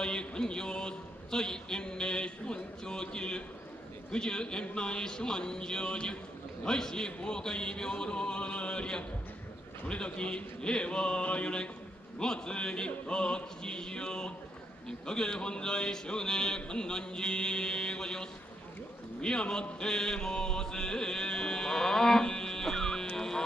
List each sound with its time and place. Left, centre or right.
0.0 s speech: left
6.6 s music: centre
7.2 s speech: left
19.8 s music: centre